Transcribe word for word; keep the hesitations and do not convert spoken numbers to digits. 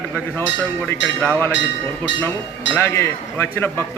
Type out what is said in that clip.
ప్రతి సంవత్సరం కూడా ఇక్కడికి రావాలని చెప్పి కోరుకుంటున్నాము. అలాగే వచ్చిన భక్తులు.